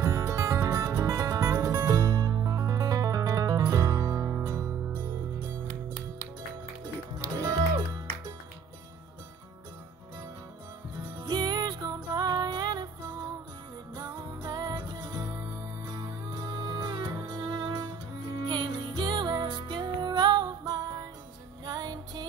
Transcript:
Years gone by, and if only they'd known back then. Came the U.S. Bureau of Mines in 19.